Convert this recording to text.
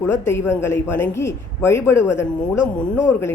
குல தெய்வங்களை வணங்கி வழிபடுவதன் மூலம் முன்னோர்களின்.